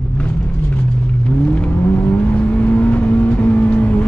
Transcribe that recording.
(no speech)